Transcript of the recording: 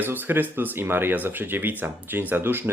Jezus Chrystus i Maryja Zawsze Dziewica. Dzień Zaduszny.